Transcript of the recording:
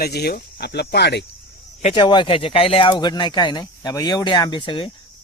हे आपला पाड आहे, ह्याच्या ओळखायचे काय लय अवघड नाही, काय नाही. या बा एवढे आंबे सगळे.